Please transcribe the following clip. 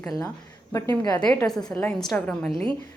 ಸಿಗಲ್ಲ. ಬಟ್ ನಿಮಗೆ ಅದೇ ಡ್ರೆಸ್ಸಸ್ ಎಲ್ಲ ಇನ್ಸ್ಟಾಗ್ರಾಮಲ್ಲಿ.